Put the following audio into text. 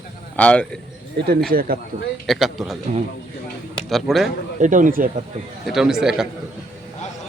আর এটা নিচে 71। 71,000। হ্যাঁ। তারপরে? এটাও নিচে 71। এটাও নিচে 71।